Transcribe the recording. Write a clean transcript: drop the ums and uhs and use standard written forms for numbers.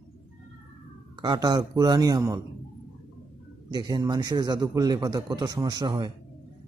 কাটার কুরআনি আমল। দেখেন মানুষের জাদু করলে পাতা কত সমস্যা হয়।